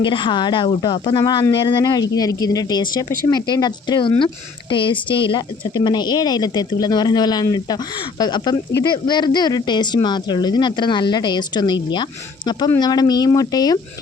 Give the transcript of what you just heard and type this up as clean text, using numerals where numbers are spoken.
ഭയങ്കര ഹാർഡാവും കേട്ടോ. അപ്പോൾ നമ്മൾ അന്നേരം തന്നെ കഴിക്കുന്നതായിരിക്കും ഇതിന്റെ ടേസ്റ്റ്. പക്ഷേ മറ്റേതിന്റെ അത്രയൊന്നും ടേസ്റ്റേ ഇല്ല. സത്യം പറഞ്ഞാൽ ഏഴയലത്തെത്തൂലെന്ന് പറയുന്ന പോലെയാണ് കേട്ടോ. അപ്പം ഇത് വെറുതെ ഒരു ടേസ്റ്റ് മാത്രമേ ഉള്ളൂ, ഇതിനത്ര നല്ല ടേസ്റ്റൊന്നും ഇല്ല. അപ്പം നമ്മുടെ മീൻ മുട്ടയും.